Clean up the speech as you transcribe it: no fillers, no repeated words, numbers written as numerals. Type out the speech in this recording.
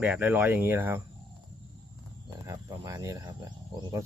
แดดร้อยๆอย่างนี้นะครับ ประมาณนี้นะครับคนก็